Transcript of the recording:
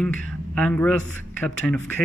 Angrath, Captain of